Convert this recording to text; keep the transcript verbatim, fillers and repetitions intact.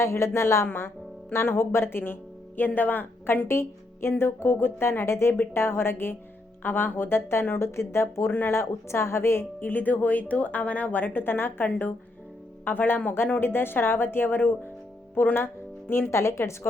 ಹೇಳಿದ್ನಲ್ಲ ಅಮ್ಮ, ನಾನು ಹೋಗ್ಬರ್ತೀನಿ ಎಂದವ ಕಂಟಿ ಎಂದು ಕೂಗುತ್ತ ನಡೆದೇ ಬಿಟ್ಟ ಹೊರಗೆ. ಅವ ಹೋದತ್ತ ನೋಡುತ್ತಿದ್ದ ಪೂರ್ಣಳ ಉತ್ಸಾಹವೇ ಇಳಿದು ಹೋಯಿತು ಅವನ ಒರಟುತನ ಕಂಡು. ಅವಳ ಮೊಗ ನೋಡಿದ ಶರಾವತಿಯವರು, ಪೂರ್ಣ, ನೀನು ತಲೆ ಕೆಡಿಸ್ಕೊ.